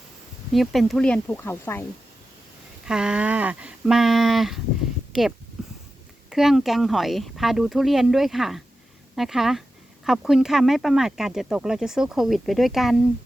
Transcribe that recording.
นี่เป็นทุเรียนภูเขาไฟ ค่ะ มา เก็บ เครื่องแกงหอย พาดูทุเรียนด้วยค่ะ นะคะ ขอบคุณค่ะ ไม่ประมาทการจะตกเราจะสู้โควิดไปด้วยกัน